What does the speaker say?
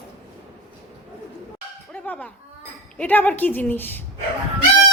ওরে বাবা, এটা আবার কি জিনিস?